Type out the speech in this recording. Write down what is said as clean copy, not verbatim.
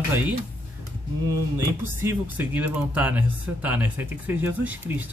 Aí, é impossível conseguir levantar, né? Ressuscitar, né? Isso aí tem que ser Jesus Cristo.